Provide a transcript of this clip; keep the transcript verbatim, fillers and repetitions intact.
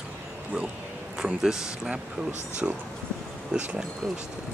Well, from this lamppost to this lamppost.